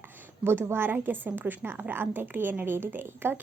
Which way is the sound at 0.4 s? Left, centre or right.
Right.